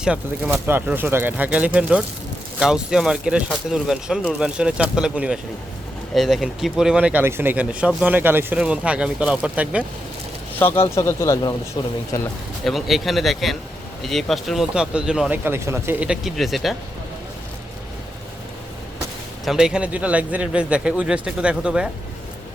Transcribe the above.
আপনাদেরকে মাত্র 1800 টাকায়। ঢাকা এলিফ্যান্ট রোড, গাউসিয়া মার্কেটের সাথে নূর ম্যানশন, নূর ম্যানশনের চারতলায় পূর্ণিমা শাড়ি। এই দেখেন কি পরিমাণে কালেকশন এখানে, সব ধরনের কালেকশনের মধ্যে আগামীকাল অফার থাকবে। সকাল সকাল চলে আসবেন আমাদের শোরুমে ইনশাল্লাহ। এবং এখানে দেখেন এই যে এই পাঁচটার মধ্যে আপনাদের জন্য অনেক কালেকশন আছে। এটা কি ড্রেস এটা? আমরা এখানে দুইটা লাক্সারি ড্রেস দেখাই, ওই ড্রেসটা একটু দেখো তো ভাইয়া।